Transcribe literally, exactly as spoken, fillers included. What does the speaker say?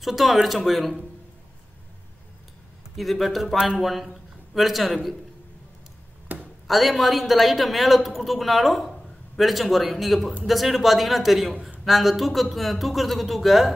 சுத்தமாக வெளிச்சம் போயிடும். இது better point one வெளிச்சம் இருக்குது. அதே மாதிரி இந்த லைட்டை மேலே தூக்கு தூக்குனாலும் வெளிச்சம் குறையும். நீங்கள் இப்போ இந்த சைடு பார்த்தீங்கன்னா தெரியும், நாங்கள் தூக்க தூக்குறதுக்கு தூக்க.